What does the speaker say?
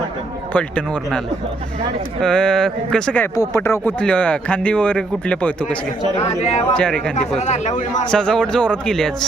फलटणवरून आलं. कसं काय पोपटराव कुठल्या खांदी वगैरे कुठल्या पळतो, कसं काय? चारही खांदी पळतो. सजावट जोरात केली आज.